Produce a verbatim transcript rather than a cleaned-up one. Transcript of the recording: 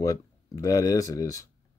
What that is, it is.